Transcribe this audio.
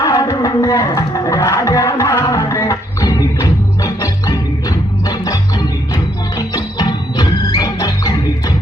രാജമാണ്.